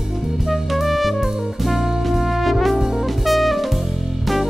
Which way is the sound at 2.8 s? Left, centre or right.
Centre.